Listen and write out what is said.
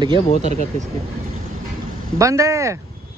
गया बहुत हरकत इसकी। बंद है।